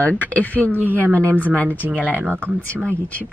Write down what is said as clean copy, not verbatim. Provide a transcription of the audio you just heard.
If you're new here, my name is Amanda Jingela and welcome to my YouTube